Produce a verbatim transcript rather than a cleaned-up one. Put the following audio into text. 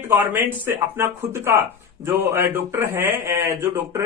Government से अपना खुद का जो डॉक्टर है, जो डॉक्टर।